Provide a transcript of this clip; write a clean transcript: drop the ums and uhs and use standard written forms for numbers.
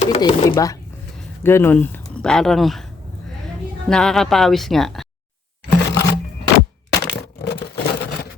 Bitin, di ba? Ganun. Parang nakakapawis nga.